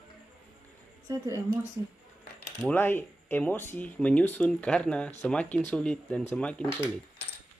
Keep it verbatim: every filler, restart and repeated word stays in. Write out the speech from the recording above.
Saya tidak emosi. Mulai emosi menyusun karena semakin sulit dan semakin sulit.